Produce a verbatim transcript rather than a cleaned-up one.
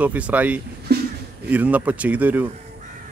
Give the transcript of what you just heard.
ഓഫീസറായി ഇരുന്നപ്പോൾ ചെയ്തൊരു.